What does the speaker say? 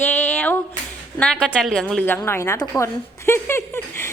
ว หน้าก็จะเหลืองๆหน่อยนะทุกคน